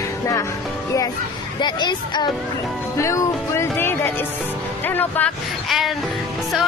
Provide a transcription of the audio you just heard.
Nah, yes, that is a blue building, that is Technopark, and so